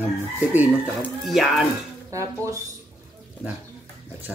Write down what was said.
Pipino, tsaka yan. Tapos, Na.